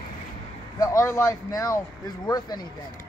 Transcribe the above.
That our life now is worth anything.